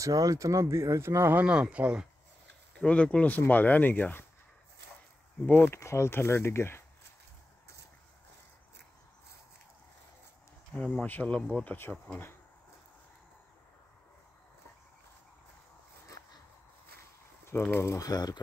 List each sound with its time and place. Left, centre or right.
0.0 s speech: right
1.3 s speech: centre
2.8 s speech: centre
5.7 s speech: left
10.7 s speech: left
17.5 s speech: left
17.9 s speech: left